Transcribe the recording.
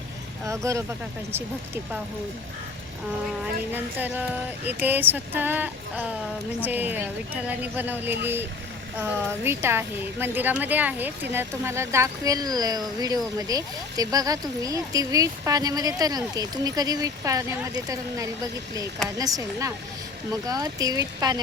गोरोबा काकांची भक्ती पाहून. आणि नंतर इथे स्वतः म्हणजे विठ्ठलाने बनवलेली वीट आहे, मंदिरामध्ये आहे. तिनं तुम्हाला दाखवेल व्हिडिओमध्ये, ते बघा तुम्ही. ती वीट पाण्यामध्ये तरंगते. तुम्ही कधी वीट पाण्यामध्ये तरंगणारी बघितली आहे का? नसेल ना. मग ती वीट पाण्या.